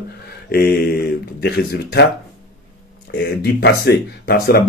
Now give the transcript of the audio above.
des résultats du passé, parce que la